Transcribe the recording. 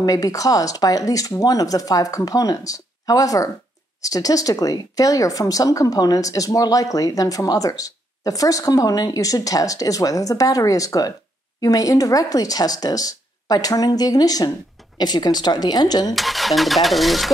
May be caused by at least one of the five components. However, statistically, failure from some components is more likely than from others. The first component you should test is whether the battery is good. You may indirectly test this by turning the ignition. If you can start the engine, then the battery is good.